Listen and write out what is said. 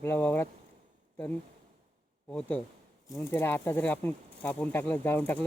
आपल्या वावरात तण होतं, म्हणून त्याला आता जर आपण कापून टाकलं, जाळून टाकलं.